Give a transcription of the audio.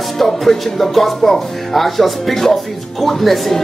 Stop preaching the gospel. I shall speak of his goodness in